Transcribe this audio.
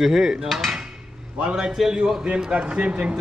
You hit? No. Why would I tell you them that same thing?